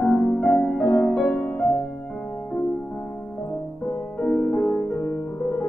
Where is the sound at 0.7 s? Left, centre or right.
Left.